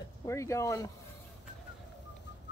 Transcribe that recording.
Where are you going?